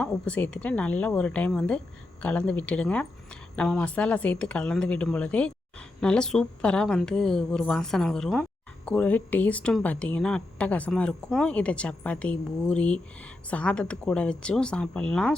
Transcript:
உப்பு சேர்த்துட்டு நல்லா ஒரு டைம் வந்து கலந்து விட்டுடுங்க. நம்ம மசாலா சேர்த்து கலந்து விடும் பொழுதே நல்லா சூப்பராக வந்து ஒரு வாசனை வரும். கூடவே டேஸ்ட்டும் பார்த்திங்கன்னா அட்டகாசமாக இருக்கும். இதை சப்பாத்தி, பூரி, சாதத்துக்கு கூட வச்சும் சாப்பிட்லாம்.